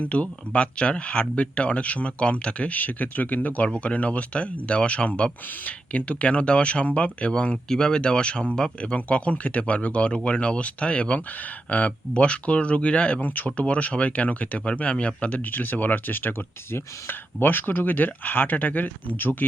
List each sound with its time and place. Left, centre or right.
0.0 s speech: left